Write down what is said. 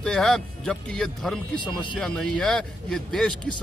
हैं, जबकि ये धर्म की समस्या नहीं है, ये देश की।